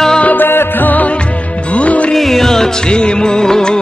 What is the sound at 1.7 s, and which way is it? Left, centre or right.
Music, left.